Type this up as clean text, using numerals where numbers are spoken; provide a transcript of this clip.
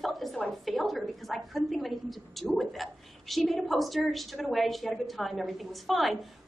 Felt as though I failed her because I couldn't think of anything to do with it. She made a poster, she took it away, she had a good time, everything was fine.